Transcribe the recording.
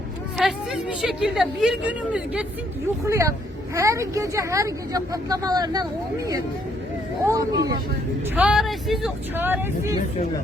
Sessiz bir şekilde bir günümüz geçsin ki yuxlayak. Her gece her gece patlamalarla olmuyor. Olmuyor. Çaresiz yok, çaresiz.